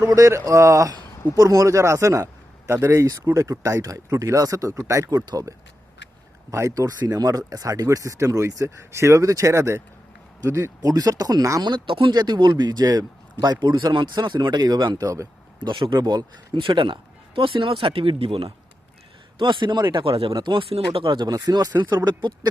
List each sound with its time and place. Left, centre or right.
0.0 s speech: right
6.5 s speech: right
11.6 s a man's voice: right
15.0 s speech: right
15.6 s a man's voice: right
16.0 s speech: right
19.4 s a man's voice: right
20.4 s a man's voice: right